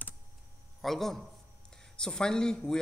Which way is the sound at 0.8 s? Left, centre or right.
Centre.